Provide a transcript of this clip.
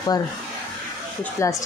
पर कुछ प्लास्टिक।